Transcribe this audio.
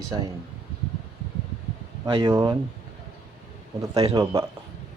Design. Ngayon, punta tayo sa baba.